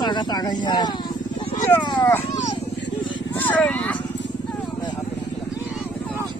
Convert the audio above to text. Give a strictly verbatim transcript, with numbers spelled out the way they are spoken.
ताकत आ गई है।